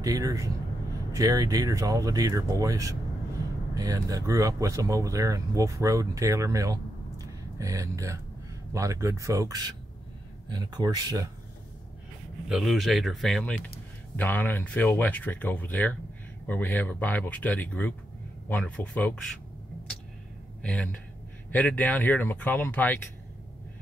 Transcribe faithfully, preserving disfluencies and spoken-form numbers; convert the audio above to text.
Dieters and Jerry Dieters, all the Dieter boys, and uh, grew up with them over there in Wolf Road and Taylor Mill, and uh, a lot of good folks. And of course, uh, the Luzader family, Donna and Phil Westrick over there, where we have a Bible study group. Wonderful folks. And headed down here to McCollum Pike.